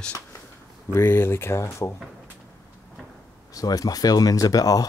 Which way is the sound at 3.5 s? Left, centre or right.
Left.